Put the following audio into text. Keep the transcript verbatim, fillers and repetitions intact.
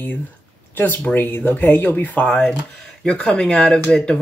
Just breathe, okay? You'll be fine. You're coming out of it.